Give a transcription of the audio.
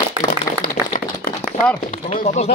Sir. সবাই ভালো।